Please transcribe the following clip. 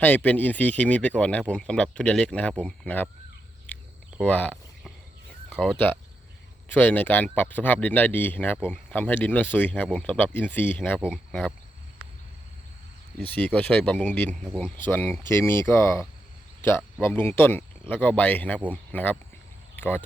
ให้เป็นอินทรีย์เคมีไปก่อนนะครับผมสำหรับทุเรียนเล็กนะครับผมนะครับ เพราะว่า เขาจะ ช่วยในการปรับสภาพดินได้ดีนะครับผมทำให้ดินร่วนซุยนะครับผมสำหรับอินทรีย์นะครับผมนะครับ อินทรีย์ก็ช่วยบำรุงดินนะครับผมส่วนเคมีก็ จะบำรุงต้นแล้วก็ใบนะครับผมนะครับ ก็จะ